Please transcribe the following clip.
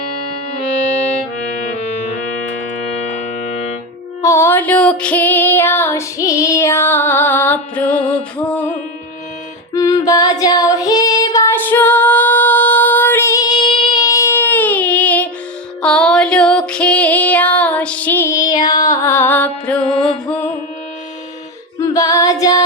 অলখে আসিয়া প্রভু বাজাও হে বাঁশরি, অলখে আসিয়া প্রভু বাজা।